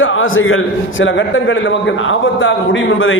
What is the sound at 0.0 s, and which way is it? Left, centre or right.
Speech, left.